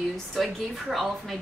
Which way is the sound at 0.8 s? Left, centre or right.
Centre.